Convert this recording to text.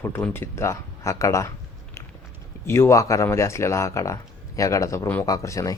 फूट उंचीचा हा कडा, यू आकारामध्ये असलेला हा कडा या गडाचं प्रमुख आकर्षण आहे.